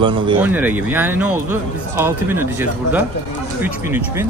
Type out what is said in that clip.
10 lira gibi. Yani ne oldu? Biz 6000 ödeyeceğiz burada. 3000 3000.